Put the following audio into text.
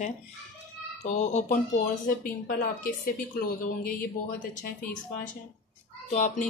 है। तो open pores pimple आपके इससे भी क्लोज होंगे। ये बहुत अच्छा है फेस वाश है, तो आपने।